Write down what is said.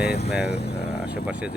আশেপাশে।